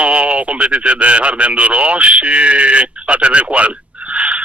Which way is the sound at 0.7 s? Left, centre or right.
Right.